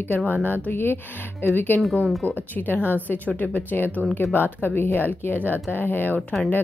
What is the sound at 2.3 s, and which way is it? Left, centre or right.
A woman's voice, left.